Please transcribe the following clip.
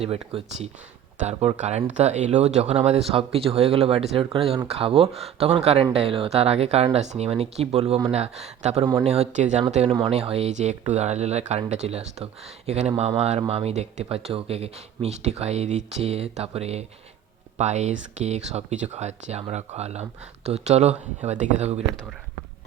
Celebrate করছি। তারপর কারেন্টটা এলো যখন আমাদের সব কিছু হয়ে গেলো বার্থডে সেলিব্রেট করে, যখন খাবো তখন কারেন্টটা এলো, তার আগে কারেন্ট আসেনি। মানে কী বলবো, মানে তারপরে মনে হচ্ছে জানো তো, এমনি মনে হয় এই যে একটু দাঁড়ালে কারেন্টটা চলে আসতো। এখানে মামা আর মামি দেখতে পাচ্ছ, ওকে মিষ্টি খাইয়ে দিচ্ছে, তারপরে পায়েস কেক সব কিছু খাওয়াচ্ছে, আমরা খাওয়ালাম। তো চলো এবার দেখতে থাকো ভিডিওটা তোমরা।